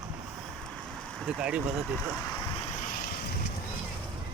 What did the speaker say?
ಇದು ಗಾಡಿ ಬರೋದಿದು.